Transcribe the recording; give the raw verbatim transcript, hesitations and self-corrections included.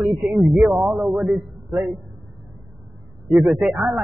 Change gear all over this place. You could say, I like.